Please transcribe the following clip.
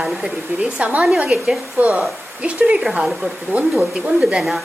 ಹಾಲು ಕರೀತೀರಿ. ಸಾಮಾನ್ಯವಾಗಿ HF ಎಷ್ಟು ಲೀಟರ್ ಹಾಲು ಕೊಡ್ತದೆ ಒಂದು ಹೊತ್ತಿಗೆ ಒಂದು ದನ?